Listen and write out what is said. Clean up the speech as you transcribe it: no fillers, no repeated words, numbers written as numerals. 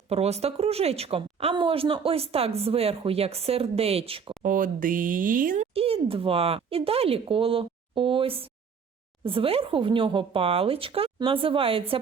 Просто кружечком. А можна ось так зверху, як сердечко. Один і два. І далі коло. Ось. Зверху в нього паличка, називається.